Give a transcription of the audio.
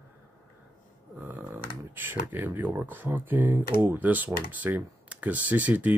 Let me check AMD overclocking. Oh, this one, see? Because CCD